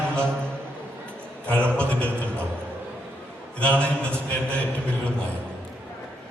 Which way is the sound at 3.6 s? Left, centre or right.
Centre.